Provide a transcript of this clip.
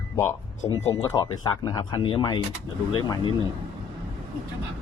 เบาะผมก็ถอดไปซักนะครับคันนี้ไม่เดี๋ยวดูเลขไมล์นิดนึง ทุกฉบับ